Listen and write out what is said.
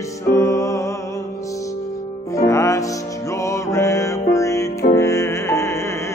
Cast your every care.